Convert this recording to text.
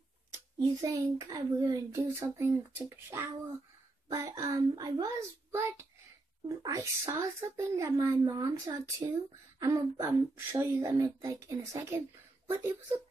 You think I was gonna do something, take a shower, but I was, but I saw something that my mom saw too. I'm gonna show you them in a second, but it was a